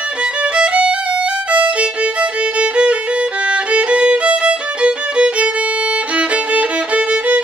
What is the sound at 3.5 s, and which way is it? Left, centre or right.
Music, right.